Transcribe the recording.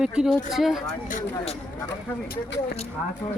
বিক্রি হচ্ছে।